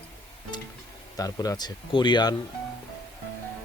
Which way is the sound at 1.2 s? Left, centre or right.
Left.